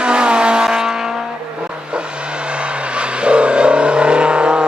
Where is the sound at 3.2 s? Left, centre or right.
Right.